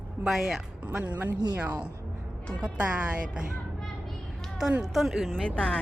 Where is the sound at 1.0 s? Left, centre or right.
Right.